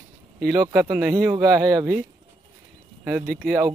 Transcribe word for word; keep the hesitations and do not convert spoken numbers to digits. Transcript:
ये लोग का तो नहीं उगा है अभी। दिख।